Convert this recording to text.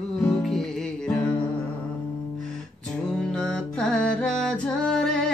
जुन तारा झरे।